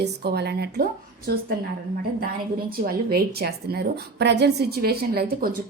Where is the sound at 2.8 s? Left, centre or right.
Right.